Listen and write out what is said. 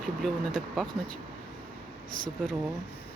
Люблю, вони так пахнуть. Суперово.